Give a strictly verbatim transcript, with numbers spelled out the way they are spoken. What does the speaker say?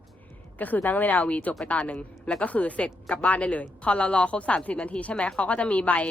ก็คือนั่งเล่น ROV จบไปตาหนึ่งแล้วก็คือเสร็จกลับบ้านได้เลย พอเรารอครบ สามสิบ นาทีใช่ไหมเขาก็จะมีใบ